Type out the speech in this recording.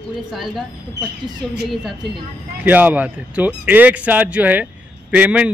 पूरे साल का, तो 2500 रुपये के हिसाब से ले लो। क्या बात है। तो एक साथ जो है पेमेंट।